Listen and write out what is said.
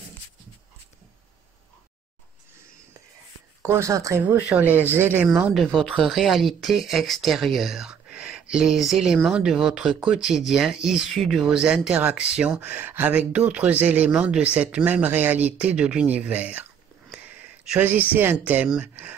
Concentrez-vous sur les éléments de votre réalité extérieure, les éléments de votre quotidien issus de vos interactions avec d'autres éléments de cette même réalité de l'univers. Choisissez un thème.